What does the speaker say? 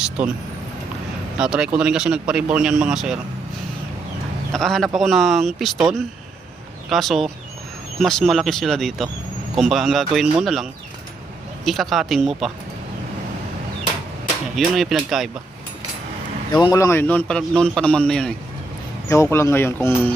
Piston. Na-try ko na rin kasi nagpa-rebore niyan, mga sir. Nakahanap ako ng piston, kaso mas malaki sila dito. Kung baga ang gagawin mo na lang, ikakating mo pa. Yan, yun ang yung pinagkaiba. Ewan ko lang ngayon, noon pa naman na yun eh. Ewan ko lang ngayon kung